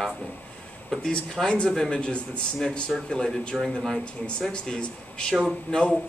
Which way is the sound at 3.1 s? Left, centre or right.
Centre.